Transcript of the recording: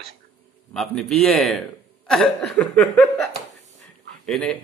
Maaf nih piye. Ini.